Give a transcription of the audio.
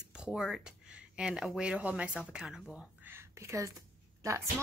Support and a way to hold myself accountable, because that small